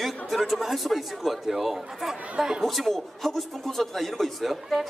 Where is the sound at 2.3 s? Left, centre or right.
Right.